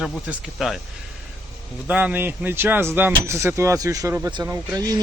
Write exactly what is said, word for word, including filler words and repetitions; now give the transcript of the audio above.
Бути з Китаю. В даний час, в дану ситуацію, що робиться на Україні.